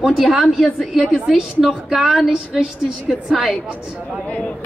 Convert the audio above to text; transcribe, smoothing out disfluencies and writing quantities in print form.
Und die haben ihr Gesicht noch gar nicht richtig gezeigt.